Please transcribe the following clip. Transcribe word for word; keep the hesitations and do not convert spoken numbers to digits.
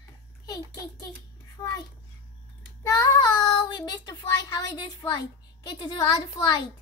Hey, hey, hey, fly. No, we missed the flight. How is this flight? Get to the other flight.